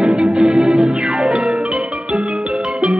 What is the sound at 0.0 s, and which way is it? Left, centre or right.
Music, centre.